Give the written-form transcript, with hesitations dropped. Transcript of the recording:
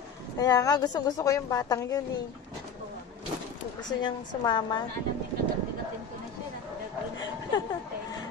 Kaya nga, gustong-gusto ko yung batang yun eh. Gusto niyang sumama. Alam niya kagat-kagatin ko na siya. Gagawin na siya.